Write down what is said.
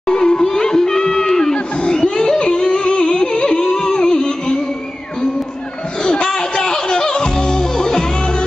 I got a whole lot of